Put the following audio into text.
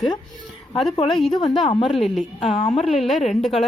அதுபோல் இது வந்து அமர் லில்லி. அமர் லில்லியில் 2 கலர்.